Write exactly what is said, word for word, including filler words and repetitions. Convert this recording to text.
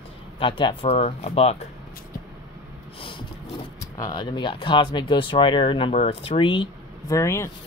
Got that for a buck. Uh, then we got Cosmic Ghost Rider number three variant.